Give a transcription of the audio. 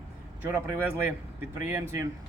Вчора привезли підприємці.